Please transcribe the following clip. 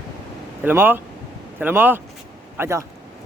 起来吗？起来吗？阿家。